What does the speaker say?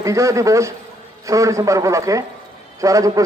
বিজয় দিবস 16 ডিসেম্বর উপলক্ষে চররাজিবপুর।